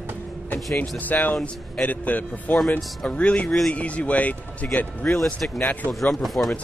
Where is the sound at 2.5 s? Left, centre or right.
Centre.